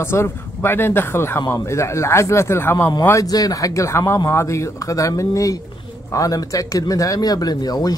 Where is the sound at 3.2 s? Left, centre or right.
Left.